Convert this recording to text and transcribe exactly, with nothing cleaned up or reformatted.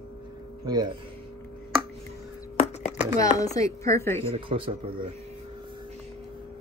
Look at that. Wow, that's like perfect. Get a close-up of the.